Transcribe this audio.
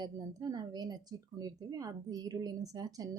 ಆದ ನಂತರ ನಾವೇನು ಹಚ್ಚಿಟ್ಕೊಂಡಿರ್ತೀವಿ ಅದು ಈರುಳ್ಳಿನೂ ಸಹ ಚೆನ್ನಾಗಿ.